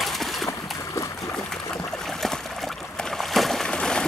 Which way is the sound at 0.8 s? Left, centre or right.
Left.